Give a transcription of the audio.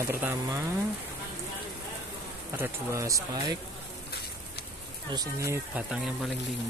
Yang pertama ada dua spike, terus ini batang yang paling tinggi.